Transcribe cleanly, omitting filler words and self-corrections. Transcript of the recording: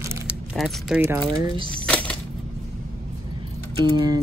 That's $3. And